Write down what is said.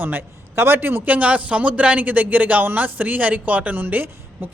ఉన్నాయి. కాబట్టి ముఖ్యంగా సముద్రానికి దగ్గరగా ఉన్న శ్రీహరికోట నుండి.